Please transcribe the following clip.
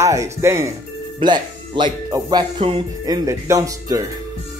Eyes, damn, black like a raccoon in the dumpster.